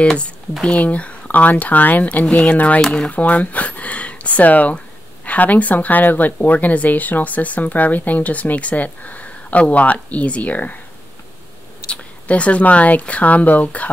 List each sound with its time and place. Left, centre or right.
0.7 s speech: left
2.2 s speech: left
11.9 s speech: left